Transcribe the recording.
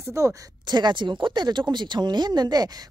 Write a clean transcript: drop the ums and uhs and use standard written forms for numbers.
도 제가 지금 꽃대를 조금씩 정리했는데.